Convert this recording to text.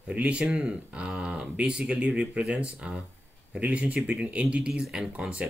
Relation basically represents relationship between entities and concept.